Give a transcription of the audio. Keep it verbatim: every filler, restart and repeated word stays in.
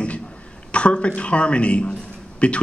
Perfect harmony between.